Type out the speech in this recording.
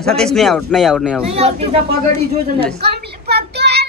સતીશ નહીં આઉટ, નહીં આઉટ, નહીં આઉટ. સતીશના પગડી જો છે ને. પગ તો.